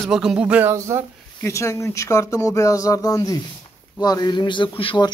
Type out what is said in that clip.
Bakın bu beyazlar geçen gün çıkarttım, o beyazlardan değil. Var elimizde kuş var.